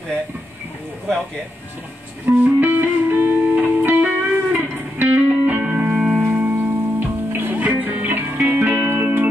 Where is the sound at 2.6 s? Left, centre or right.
Right.